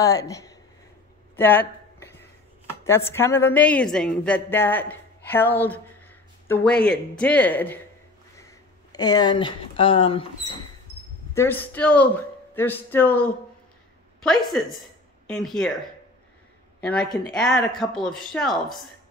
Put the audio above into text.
But that's kind of amazing that that held the way it did. And there's still places in here, and I can add a couple of shelves.